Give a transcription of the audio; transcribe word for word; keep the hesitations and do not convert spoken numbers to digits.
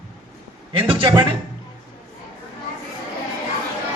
ఎందుకు చెప్పండి?